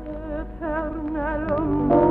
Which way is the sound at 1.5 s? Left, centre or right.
Centre.